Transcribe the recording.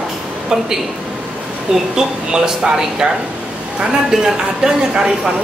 Penting untuk melestarikan, karena dengan adanya kearifan.